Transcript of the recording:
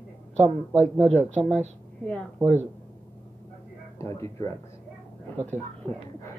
Something like, no joke, something nice? Yeah. What is it? Don't do drugs. That's it.